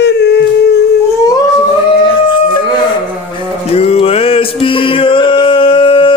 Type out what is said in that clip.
USB.